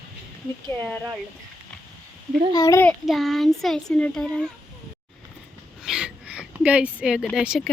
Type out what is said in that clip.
ഇനി കയറാനുള്ളത്. ഇവിടെ. അവിടെ ഡാൻസ് കളിച്ചിട്ടുണ്ട് കേട്ടോ ഒരാൾ. ഗൈസ്, ഏകദേശം.